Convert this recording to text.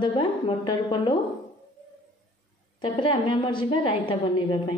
ଦେବା ମଟର ପଲଉ। ତାପରେ ଆମେ ଆମର ଯିବା ରାଇତା ବନେଇବା ପାଇଁ।